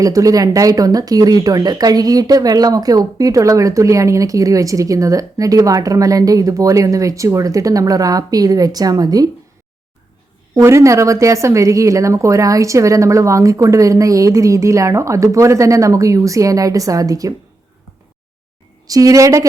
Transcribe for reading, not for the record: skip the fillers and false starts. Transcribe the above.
വെളുത്തുള്ളി രണ്ടായിട്ടൊന്ന് കീറിയിട്ടുണ്ട്. കഴുകിയിട്ട് വെള്ളമൊക്കെ ഒപ്പിയിട്ടുള്ള വെളുത്തുള്ളിയാണ് ഇങ്ങനെ കീറി വെച്ചിരിക്കുന്നത്. എന്നിട്ട് ഈ വാട്ടർമെലന്റെ ഇതുപോലെ ഒന്ന് വെച്ച് കൊടുത്തിട്ട് നമ്മൾ റാപ്പ് ചെയ്ത് വെച്ചാൽ മതി. ഒരു നിറവ്യത്യാസം വരികയില്ല. നമുക്ക് ഒരാഴ്ച വരെ നമ്മൾ വാങ്ങിക്കൊണ്ട് വരുന്ന ഏത് രീതിയിലാണോ അതുപോലെ തന്നെ നമുക്ക് യൂസ് ചെയ്യാനായിട്ട് സാധിക്കും. ചീരയുടെ.